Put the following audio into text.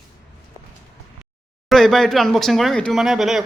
আৰু এইবাৰ এইটো আনবক্সিং কৰিম। এইটো মানে বেলেগ।